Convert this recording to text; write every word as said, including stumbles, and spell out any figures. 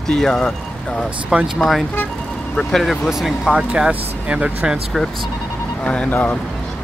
The uh, uh, SpongeMind repetitive listening podcasts and their transcripts, and um,